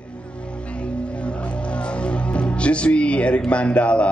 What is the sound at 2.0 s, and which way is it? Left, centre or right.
Music, left.